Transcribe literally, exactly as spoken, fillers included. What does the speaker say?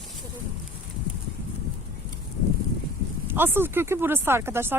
Asıl kökü burası arkadaşlar.